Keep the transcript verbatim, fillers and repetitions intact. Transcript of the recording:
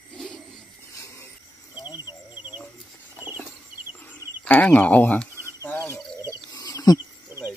Á ngộ hả? Á ngộ. Cái này.